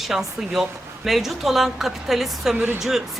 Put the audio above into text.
Şansı yok. Mevcut olan kapitalist sömürücü